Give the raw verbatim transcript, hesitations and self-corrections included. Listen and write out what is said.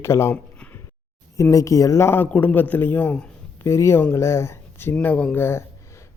இன்றைக்கி எல்லா குடும்பத்துலேயும் பெரியவங்களை சின்னவங்க.